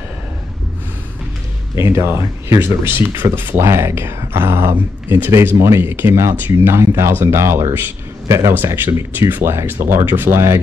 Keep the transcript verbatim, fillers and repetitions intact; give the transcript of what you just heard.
And uh, here's the receipt for the flag. Um, in today's money, it came out to nine thousand dollars. That, that was to actually make two flags, the larger flag.